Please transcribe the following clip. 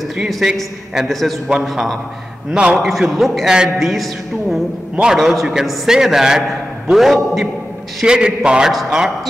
3/6 and this is 1/2. Now if you look at these two models, you can say that both the shaded parts are